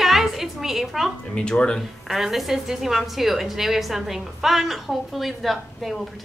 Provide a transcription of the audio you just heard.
Guys, it's me, April. And me, Jordan. And this is Disney Mom 2, and today we have something fun. Hopefully they will